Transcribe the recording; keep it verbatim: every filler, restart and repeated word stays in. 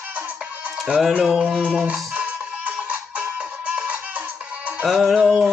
Alors on danse. Alors.